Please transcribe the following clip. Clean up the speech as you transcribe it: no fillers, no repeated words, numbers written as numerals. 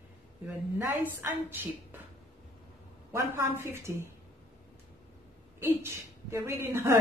They were nice and cheap. £1.50 each. They're really nice.